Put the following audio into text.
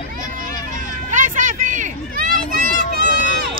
Go, Sophie! Go, Sophie!